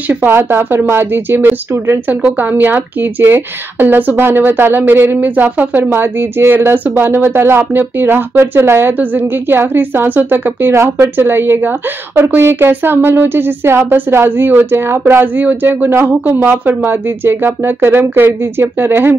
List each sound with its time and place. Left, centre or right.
0.3 s speech: right
10.7 s speech: right